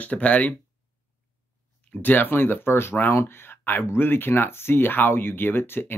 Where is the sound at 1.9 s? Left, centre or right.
Left.